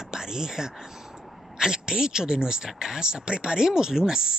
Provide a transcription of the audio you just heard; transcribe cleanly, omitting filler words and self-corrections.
Pareja al techo de nuestra casa. Preparémosle una